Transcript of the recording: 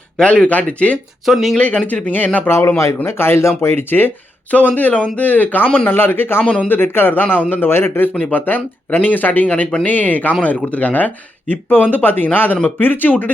Value காட்டுச்சு. So நீங்களே கணிச்சிருப்பீங்க என்ன problem ஆயிருக்குன்னு. காயில் தான் போயிடுச்சு. ஸோ வந்து இதில் வந்து காமன் நல்லா இருக்குது. காமன் வந்து ரெட் கலர் தான். நான் வந்து அந்த ஒயரை ட்ரேஸ் பண்ணி பார்த்தேன். Running starting connect பண்ணி காமன் ஒயர் கொடுத்துருக்காங்க. இப்போ வந்து பார்த்தீங்கன்னா அதை நம்ம பிரித்து விட்டுட்டு.